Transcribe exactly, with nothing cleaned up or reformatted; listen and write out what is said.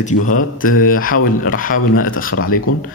فيديوهات. حاول رح أحاول ما اتاخر عليكم.